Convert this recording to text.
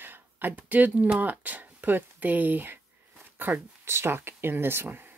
I did not put the cardstock in this one.